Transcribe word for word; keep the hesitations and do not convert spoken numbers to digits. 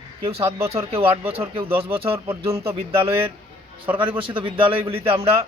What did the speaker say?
কেউ সাত বছর, কেউ আট বছর, কেউ দশ বছর পর্যন্ত বিদ্যালয়ের সরকারি পোষিত বিদ্যালয়গুলিতে আমরা।